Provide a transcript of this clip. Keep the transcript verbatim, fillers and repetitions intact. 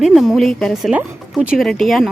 இந்த மூலிகை கரைசலை பூச்சி விரட்டியாக.